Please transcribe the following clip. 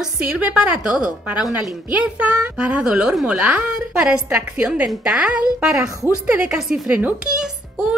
Sirve para todo, para una limpieza, para dolor molar, para extracción dental, para ajuste de casi frenukis.